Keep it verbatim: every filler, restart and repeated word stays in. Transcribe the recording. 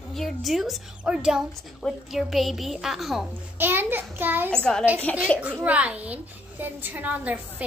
Your do's or don'ts with your baby at home. And guys, I got it. I can't if they're carry it. crying, then turn on their fan.